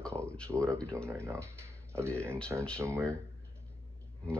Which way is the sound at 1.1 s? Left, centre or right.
Centre.